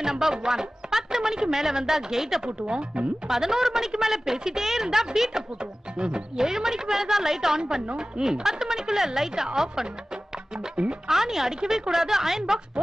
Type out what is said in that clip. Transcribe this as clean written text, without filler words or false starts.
Number 1, 10 மணிக்கு மேல வந்தா கேட்ட பூட்டுவோம். 11 மணிக்கு மேல பேசிட்டே இருந்தா வீட்டை பூட்டுவோம். 7 மணிக்கு மேலதான் லைட் ஆன் பண்ணும். 10 மணிக்குள்ள லைட்ட ஆஃப் பண்ணும். ஆணி அடிக்கவே கூடாது. Iron box.